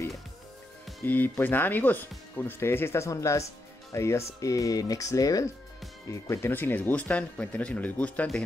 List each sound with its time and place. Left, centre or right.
1.0 s speech: left
3.1 s speech: left
6.5 s speech: left